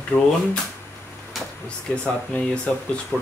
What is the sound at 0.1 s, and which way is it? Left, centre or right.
Speech, left.